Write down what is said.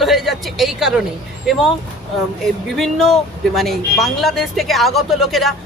হয়ে যাচ্ছে এই কারণেই। এবং বিভিন্ন মানে বাংলাদেশ থেকে আগত লোকেরা।